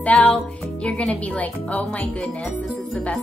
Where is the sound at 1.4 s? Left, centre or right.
Left.